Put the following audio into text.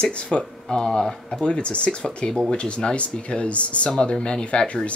6 foot, I believe it's a 6 foot cable, which is nice because some other manufacturers